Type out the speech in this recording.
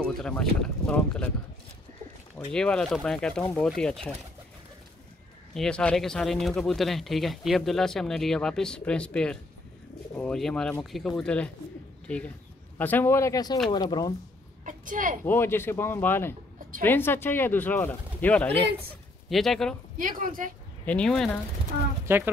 कबूतर है माशाल्लाह, ब्राउन कलर का। और ये वाला तो मैं कहता हूँ बहुत ही अच्छा है। ये सारे के सारे न्यू कबूतर हैं, ठीक है। ये अब्दुल्ला से हमने लिया वापस प्रिंस पेयर। और ये हमारा मुखी कबूतर है, ठीक है। हसन वो वाला कैसा है, वो वाला ब्राउन? अच्छा है। वो जिसके पाँव में बाल हैं। अच्छा। प्रिंस अच्छा है या दूसरा वाला? ये वाला, ये चेक करो। ये कौन सा है? ये न्यू है ना? हाँ। चेक करो।